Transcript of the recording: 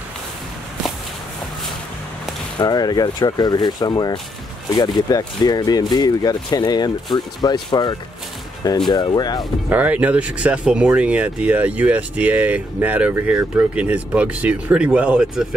All right, I got a truck over here somewhere. We got to get back to the Airbnb. We got a 10 a.m. at Fruit and Spice Park, and we're out. All right, another successful morning at the USDA. Matt over here broke in his bug suit pretty well. It's a